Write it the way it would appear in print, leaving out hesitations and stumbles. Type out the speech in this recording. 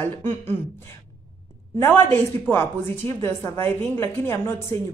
Nowadays people are positive, they're surviving, lakini I'm not saying you.